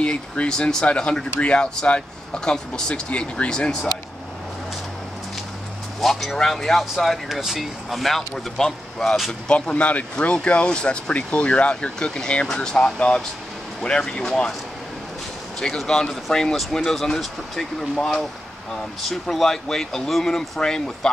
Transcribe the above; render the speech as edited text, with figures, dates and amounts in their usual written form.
Degrees inside, 100 degree outside, a comfortable 68 degrees inside. Walking around the outside, you're going to see a mount where the bumper mounted grill goes. That's pretty cool. You're out here cooking hamburgers, hot dogs, whatever you want. Jayco's gone to the frameless windows on this particular model. Super lightweight aluminum frame with